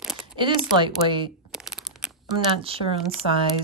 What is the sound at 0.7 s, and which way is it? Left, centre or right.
Speech, centre.